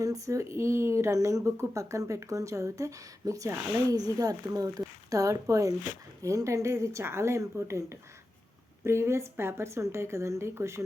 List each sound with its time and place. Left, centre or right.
0.0 s a woman's voice: right